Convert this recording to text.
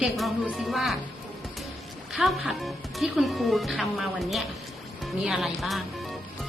ด็กลองดูซิว่า ข้าวผัดที่คุณครูทำมาวันเนี้ย มีอะไรบ้าง